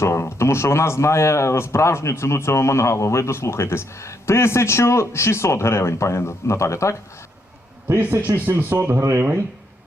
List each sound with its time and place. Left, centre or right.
0.0 s speech: left
7.9 s speech: right